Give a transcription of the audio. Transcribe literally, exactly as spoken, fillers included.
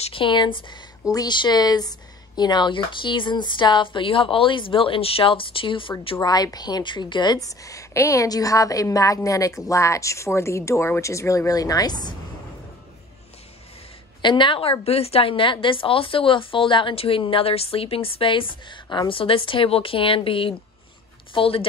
Cans, leashes, you know, your keys and stuff, but you have all these built-in shelves too for dry pantry goods, and you have a magnetic latch for the door, which is really, really nice. And now our booth dinette, this also will fold out into another sleeping space. Um, so this table can be folded